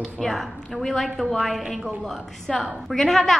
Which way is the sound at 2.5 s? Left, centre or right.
Centre.